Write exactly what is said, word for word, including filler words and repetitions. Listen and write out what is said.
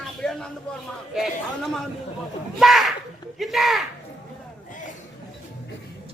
அப்படியே நடந்து போறோமா? அவன் தான் வந்து. என்ன?